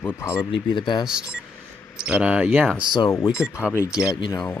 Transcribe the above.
would probably be the best. But yeah, so we could probably get, you know,